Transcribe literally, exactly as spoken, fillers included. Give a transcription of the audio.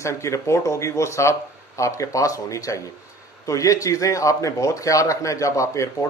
की रिपोर्ट होगी, वो साथ आपके पास होनी चाहिए। तो ये चीज़ें आपने बहुत ख्याल रखना है जब आप एयरपोर्ट।